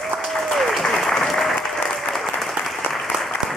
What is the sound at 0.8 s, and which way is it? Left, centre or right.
Applause, centre.